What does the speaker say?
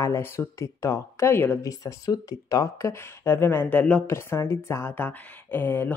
Su TikTok, io l'ho vista su TikTok e ovviamente l'ho personalizzata, l'ho